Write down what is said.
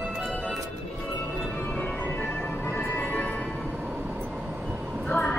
ドアが